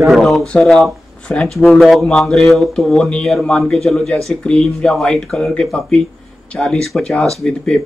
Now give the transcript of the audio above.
Dog sir आप French bulldog मांग रहे हो तो वो नियर मान के चलो जैसे क्रीम या वाइट कलर के puppy 40-50 with paper.